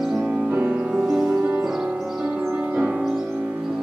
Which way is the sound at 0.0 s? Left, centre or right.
Centre.